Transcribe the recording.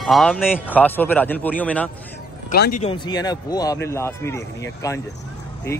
आपने ख़ास तौर पे राजनपुरियों में ना कंज जो सी है ना वो आपने लाजमी देखनी है, कंज, ठीक।